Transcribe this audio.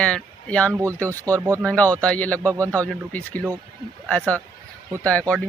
यान बोलते हैं उसको, और बहुत महंगा होता है ये, लगभग 1000 रुपीज़ किलो ऐसा होता है अकॉर्डिंग।